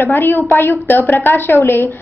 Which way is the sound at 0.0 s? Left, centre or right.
Left.